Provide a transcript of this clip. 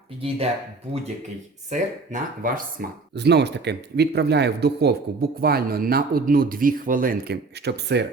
Підійде будь-який сир на ваш смак. Знову ж таки, відправляю в духовку буквально на 1-2 хвилинки, щоб сир